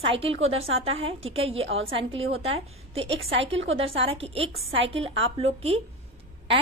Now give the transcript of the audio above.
Cycle को दर्शाता है, ठीक है, ये ऑल साइन के लिए होता है। तो एक साइकिल को दर्शा रहा है कि एक साइकिल आप लोग की।